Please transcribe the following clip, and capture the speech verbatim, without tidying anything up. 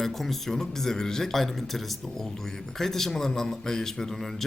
Komisyonu bize verecek. Aynı Minterest'te olduğu gibi. Kayıt aşamalarını anlatmaya geçmeden önce.